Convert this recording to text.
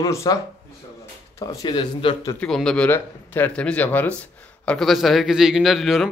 Olursa tavsiye edersin, dört dörtlük, onu da böyle tertemiz yaparız. Arkadaşlar herkese iyi günler diliyorum.